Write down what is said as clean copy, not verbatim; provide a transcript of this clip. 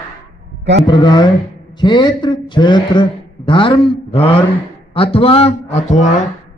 संप्रदाय, क्षेत्र, धर्म, अथवा।